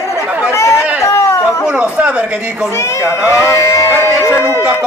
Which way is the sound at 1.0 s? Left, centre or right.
Left.